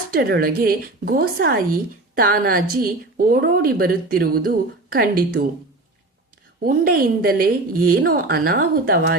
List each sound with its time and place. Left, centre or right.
0.1 s speech: right
6.6 s speech: right